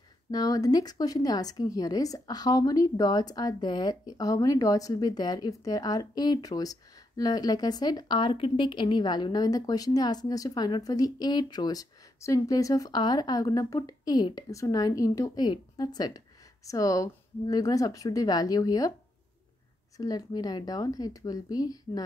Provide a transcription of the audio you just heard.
Now the next question they're asking here is how many dots are there, how many dots will be there if there are 8 rows? Like I said, r can take any value. Now in the question they're asking us to find out for the 8 rows. So in place of r, I'm gonna put 8. So 9 into 8, that's it. So we're gonna substitute the value here. So let me write down, it will be 9.